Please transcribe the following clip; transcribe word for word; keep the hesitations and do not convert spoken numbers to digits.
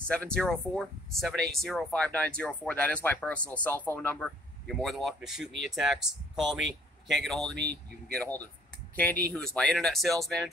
seven zero four, seven eight zero, five nine zero four. That is my personal cell phone number. You're more than welcome to shoot me a text, call me. If you can't get a hold of me, you can get a hold of Candy, who is my internet sales manager.